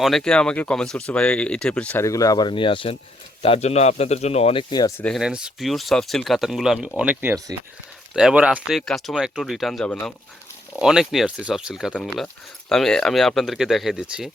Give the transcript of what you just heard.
অনেকে আমাকে কমেন্টস করছে, ভাই এই টাইপের শাড়িগুলো আবার নিয়ে আসেন, তার জন্য আপনাদের জন্য অনেক নিয়ে আসছি। দেখেন pure soft silk কাতানগুলো আমি অনেক নিয়ে আসছি। তো এবার আসলে কাস্টমার একটু রিটার্ন যাবে না, অনেক নিয়ে আসছি সফট সিল্ক কাতানগুলো। তো আমি আপনাদেরকে দেখাই দিচ্ছি।